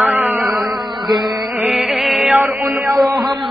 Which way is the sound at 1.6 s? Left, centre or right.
Centre.